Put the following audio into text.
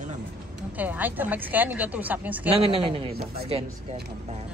OK ហើយធ្វើម៉េច scan យើងយកទូរស័ព្ទយើង scan ហ្នឹងហើយហ្នឹងហើយហ្នឹងហើយបង scan scan ធម្មតា។